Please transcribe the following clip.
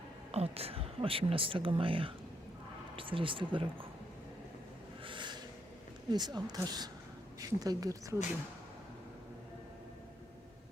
Od 18 maja 40 roku. Jest ołtarz świętej Gertrudy.